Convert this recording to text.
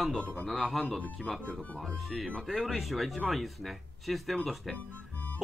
ンドとか7ハンドで決まってるとこもあるし、まあ、テーブル一周が一番いいですね。システムとして。